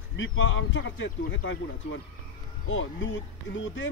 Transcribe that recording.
Mipa ang thaka chet tur hetai hmunah chuan aw nu nu dem.